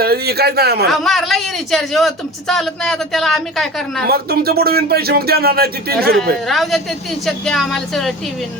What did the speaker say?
काहीच नाही आम्हाला. अहो, मारला की रिचार्ज हो, तुमचं चालत नाही आता, त्याला आम्ही काय करणार? मग तुमचं बुडवीन पैसे, मग देणार नाही ते 300 रुपये. राहू द्या ते 300, द्या आम्हाला सगळं टीव्ही.